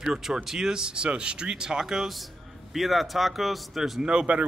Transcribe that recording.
Your tortillas, so street tacos, birria tacos, there's no better